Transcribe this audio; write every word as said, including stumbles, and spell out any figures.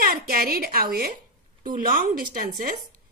Are carried away to long distances.